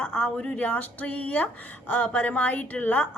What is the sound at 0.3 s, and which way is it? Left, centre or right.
Speech, left.